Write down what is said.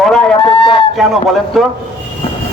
ওরা এত ত্যাগ কেন বলেন তো?